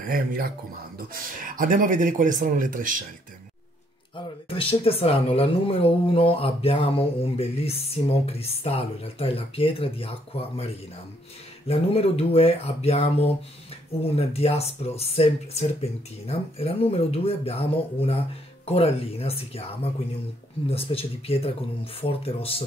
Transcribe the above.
Mi raccomando. Andiamo a vedere quali saranno le tre scelte. Allora, le tre scelte saranno: la numero 1 abbiamo un bellissimo cristallo, in realtà è la pietra di acqua marina. La numero 2 abbiamo un diaspro serpentina e la numero 2 abbiamo una corallina, si chiama, quindi una specie di pietra con un forte rosso.